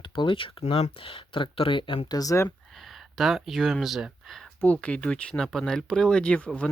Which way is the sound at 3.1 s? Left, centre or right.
Centre.